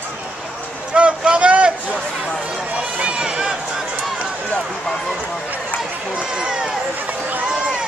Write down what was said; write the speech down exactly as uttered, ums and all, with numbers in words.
Go, Comets! We got beat by Rosemont forty-eight.